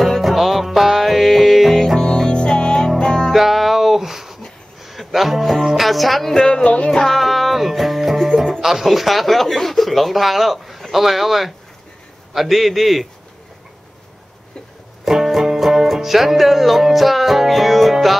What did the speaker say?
ออกไป มีแสงดาว ดาว ดาวอ่ะฉันเดินหลงทาง เอาหลงทางแล้วหลงทางแล้ว เอาใหม่เอาใหม่ อ่ะดีดี ฉันเดินหลงทางอยู่ต